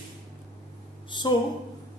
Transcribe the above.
So